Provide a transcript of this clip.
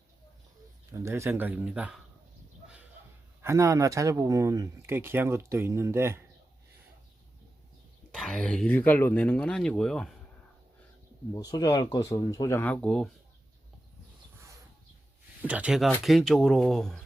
낼 생각입니다. 하나하나 찾아보면 꽤 귀한 것도 있는데 다 일괄로 내는 건 아니고요. 뭐 소장할 것은 소장하고, 자, 제가 개인적으로